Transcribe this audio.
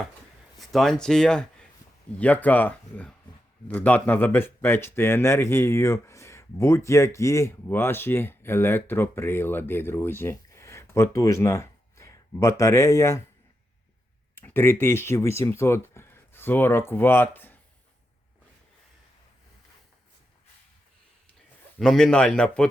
Станція, яка здатна забезпечити енергією будь-які ваші електроприлади, друзі. Потужна батарея 3840 Вт. Номінальна